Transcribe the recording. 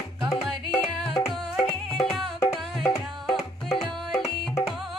कमरिया करेला पालप लॉलीपॉप।